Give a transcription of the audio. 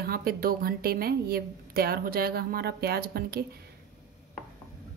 यहाँ पे 2 घंटे में ये तैयार हो जाएगा हमारा प्याज बनके।